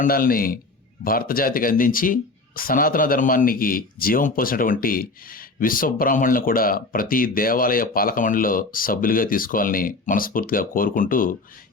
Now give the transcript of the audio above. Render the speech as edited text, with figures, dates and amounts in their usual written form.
భాండాల్ని భారత జాతికి అందించి సనాతన ధర్మానికి జీవం పోసినటువంటి విశ్వబ్రాహ్మణులను కూడా ప్రతి దేవాలయ పాలక మండలిలో సభ్యులుగా తీసుకోవాలని మనస్ఫూర్తిగా కోరుకుంటూ.